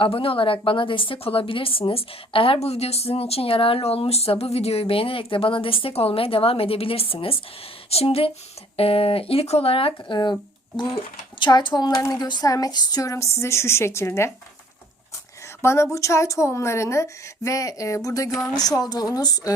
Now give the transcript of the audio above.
Abone olarak bana destek olabilirsiniz. Eğer bu video sizin için yararlı olmuşsa bu videoyu beğenerek de bana destek olmaya devam edebilirsiniz. Şimdi ilk olarak bu çay tohumlarını göstermek istiyorum size şu şekilde. Bana bu çay tohumlarını ve burada görmüş olduğunuz